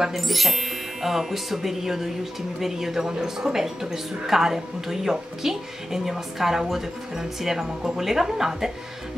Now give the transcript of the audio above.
Guarda invece questo periodo, gli ultimi periodi, quando l'ho scoperto, per struccare appunto gli occhi e il mio mascara waterproof che non si leva manco con le cannonate.